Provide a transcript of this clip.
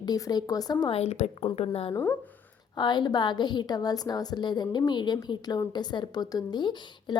Deep fry కోసం oil పెట్టుకుంటున్నాను. Oil బాగా హీట్ అవ్వాల్సిన అవసరం లేదండి, మీడియం హీట్లో ఉంటే సరిపోతుంది. ఇలా.